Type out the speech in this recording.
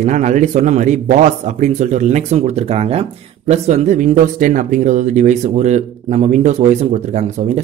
நான் ஆல்ரெடி சொன்ன மாதிரி பாஸ் அப்படின்னு சொல்லிட்டு ஒரு லினக்ஸும் கொடுத்துருக்காங்க. ப்ளஸ் வந்து விண்டோஸ் 10 அப்படிங்கிற ஒரு டிவைஸ், ஒரு நம்ம விண்டோஸ் ஓஎஸும் கொடுத்துருக்காங்க. So Windows